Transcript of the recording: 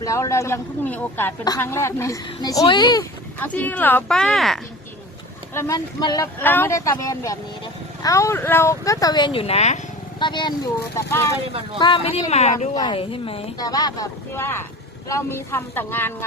แล้วเรายังเพิ่งมีโอกาสเป็นครั้งแรกในชีวิตเอา จริงเหรอป้า จริงๆแล้วมันเราไม่ได้ตะเวนแบบนี้เด้ เอ้าเราก็ตะเวนอยู่นะ ตะเวนอยู่แต่ป้า ป้าไม่ได้มาด้วยใช่ไหม แต่ว่าแบบที่ว่าเรามีทำแต่งาน